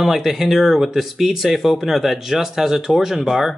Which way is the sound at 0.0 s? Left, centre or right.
Centre.